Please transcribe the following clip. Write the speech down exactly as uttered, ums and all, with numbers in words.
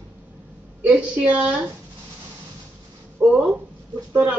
Asia ও উত্তর।